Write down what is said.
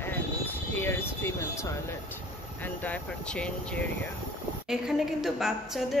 And here is female toilet and diaper change area. এখানে কিন্তু বাচ্চাদের।